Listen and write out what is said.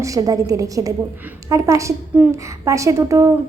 মশলাদানিতে রেখে দেবো। আর পাশে পাশে দুটো।